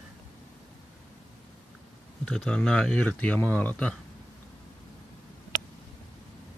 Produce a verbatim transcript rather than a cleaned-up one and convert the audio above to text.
Otetaan nämä irti ja maalataan.